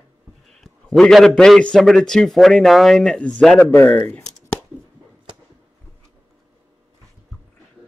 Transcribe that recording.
We got a base number to 249, Zetterberg.